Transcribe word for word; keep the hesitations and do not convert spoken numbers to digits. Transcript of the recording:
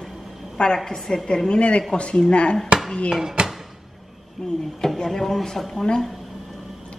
Para que se termine de cocinar bien. Miren, que ya le vamos a poner.